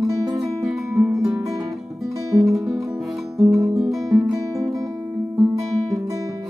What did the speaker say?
(no speech)